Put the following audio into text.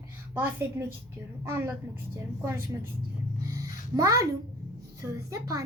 Bahsetmek istiyorum, anlatmak istiyorum, konuşmak istiyorum. Malum sözde pandemi.